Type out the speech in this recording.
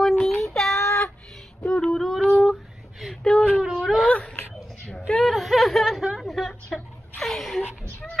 Bonita. Turururu. Turururu. Turururu.